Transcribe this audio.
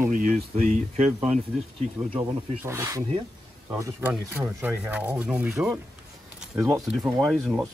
Normally use the curved boner for this particular job on a fish like this one here. So I'll just run you through and show you how I would normally do it. There's lots of different ways and lots